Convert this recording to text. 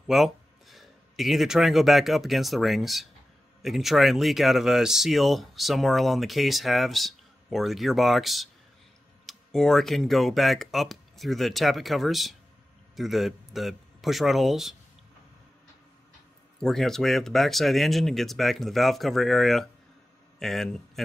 Well, it can either try and go back up against the rings, it can try and leak out of a seal somewhere along the case halves or the gearbox, or it can go back up through the tappet covers, through the pushrod holes, working its way up the backside of the engine and gets back into the valve cover area and